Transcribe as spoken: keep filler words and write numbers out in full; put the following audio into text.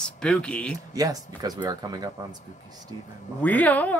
Spooky. Yes, because we are coming up on Spooky Stephen. We are.